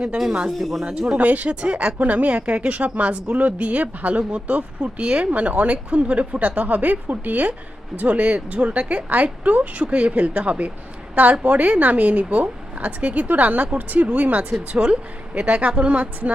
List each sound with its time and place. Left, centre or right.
0.6 s speech: centre
0.9 s a woman's voice: right
14.8 s speech: centre
15.4 s speech: right